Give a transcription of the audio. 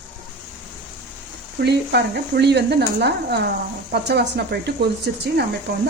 புளி பாருங்கள், புளி வந்து நல்லா பச்சை வாசனை போயிட்டு கொதிச்சிருச்சு. நம்ம இப்போ வந்து